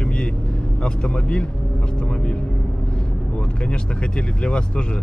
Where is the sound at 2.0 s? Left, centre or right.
Left.